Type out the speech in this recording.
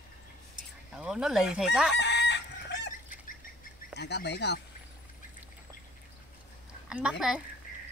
Trời ơi, nó lì thiệt á. Ăn cá biển không? Anh bắt đi.